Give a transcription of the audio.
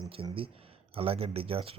అలాగే డిజాస్టర్.